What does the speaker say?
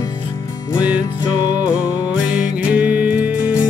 went soaring.